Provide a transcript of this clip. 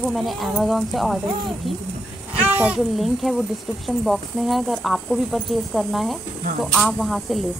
वो मैंने अमेज़ोन से ऑर्डर की थी। इसका जो लिंक है वो डिस्क्रिप्शन बॉक्स में है, अगर आपको भी परचेज़ करना है तो आप वहां से ले।